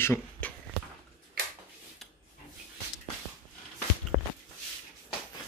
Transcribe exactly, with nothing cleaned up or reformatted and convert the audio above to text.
Junto.